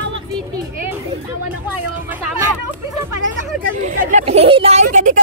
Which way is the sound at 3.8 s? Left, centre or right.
Right.